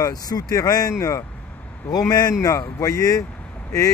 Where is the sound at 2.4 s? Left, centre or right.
Left.